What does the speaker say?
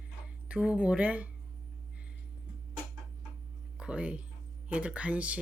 두 모래 거의 얘들 간식.